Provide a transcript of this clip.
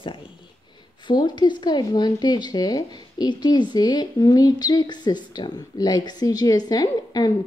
Fourth इसका advantage है, it is a metric system like CGS and.